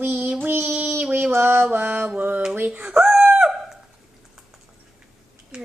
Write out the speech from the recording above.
Wee wee wee wah wah wah wee.